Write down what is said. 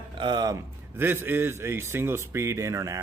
This is a single speed international.